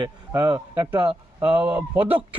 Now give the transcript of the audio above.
একটা পদক্ষেপ।